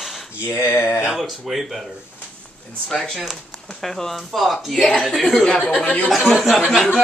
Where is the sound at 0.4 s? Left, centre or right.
Left.